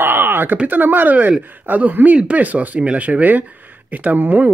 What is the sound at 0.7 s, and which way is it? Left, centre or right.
Speech, right.